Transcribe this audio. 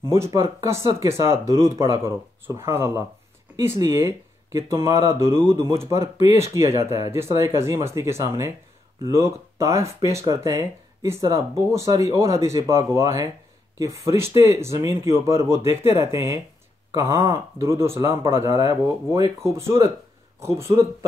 मुझ पर कसरत के साथ दुरूद पढ़ा करो। सुबहान अल्लाह। इसलिए कि तुम्हारा दुरूद मुझ पर पेश किया जाता है। जिस तरह एक अजीम हस्ती के सामने लोग ताइफ पेश करते हैं, इस तरह बहुत सारी और हदीस पाक गवाह हैं कि फरिश्ते ज़मीन के ऊपर वो देखते रहते हैं कहाँ दुरूद व सलाम पढ़ा जा रहा है। वो एक खूबसूरत खूबसूरत।